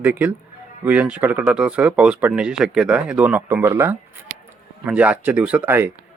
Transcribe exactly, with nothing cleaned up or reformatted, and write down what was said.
देखील विजांच्या कडकडाटासह पाऊस पडण्याची शक्यता आहे दोन ऑक्टोंबरला, म्हणजे आजच्या दिवसात आहे.